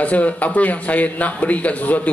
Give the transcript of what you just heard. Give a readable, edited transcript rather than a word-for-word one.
Rasa apa yang saya nak berikan sesuatu.